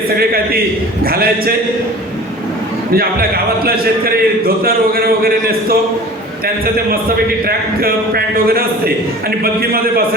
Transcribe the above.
सगळे काय ती घालायचे. म्हणजे आपल्या गावातला शेतकरी धोतर वगैरे वगैरे नेसतो, त्यांचं ते मस्तपैकी ट्रॅक पॅन्ट वगैरे असते आणि बग्गीमध्ये.